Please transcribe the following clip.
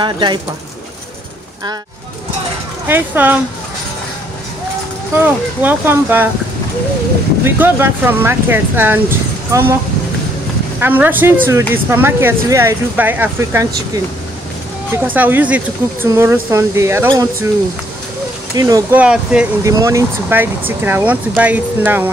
Diaper. Hey fam. Oh, welcome back. We go back from market and I'm rushing to the supermarket where I do buy African chicken because I will use it to cook tomorrow Sunday. I don't want to, you know, go out there in the morning to buy the chicken. I want to buy it now.